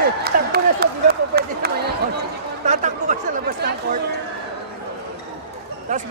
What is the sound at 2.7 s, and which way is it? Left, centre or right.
Chatter, right.